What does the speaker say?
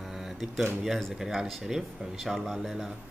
دكتور مجاهد زكريا علي الشريف. إن شاء الله الليلة.